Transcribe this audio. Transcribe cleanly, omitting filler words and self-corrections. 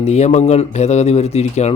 നിയമങ്ങൾ ഭേദഗതി വരുത്തിയിരിക്കുകയാണ്.